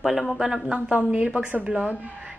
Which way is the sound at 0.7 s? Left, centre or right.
Right.